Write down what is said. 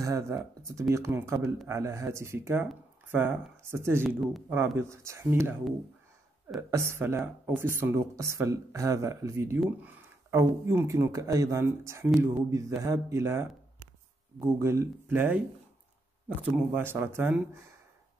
هذا التطبيق من قبل على هاتفك فستجد رابط تحميله أسفل أو في الصندوق أسفل هذا الفيديو، أو يمكنك أيضا تحميله بالذهاب إلى جوجل بلاي. نكتب مباشرة.